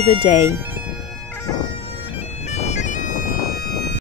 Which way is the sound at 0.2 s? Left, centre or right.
Left.